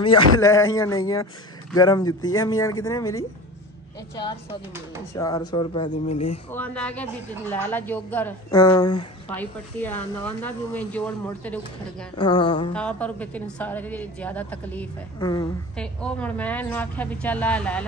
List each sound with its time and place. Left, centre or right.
0.0 s speech: centre
5.1 s speech: centre
6.5 s speech: centre
12.2 s speech: centre
12.7 s speech: centre